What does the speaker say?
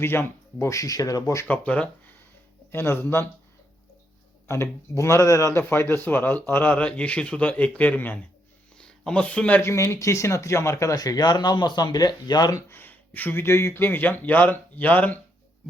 Boş şişelere, boş kaplara. En azından hani bunlara da herhalde faydası var. Ara ara yeşil su da eklerim yani. Ama su mercimeğini kesin atacağım arkadaşlar. Yarın almasam bile yarın şu videoyu yüklemeyeceğim. Yarın.